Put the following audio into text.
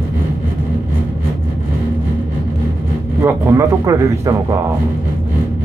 うわ、こんなとこから出てきたのか。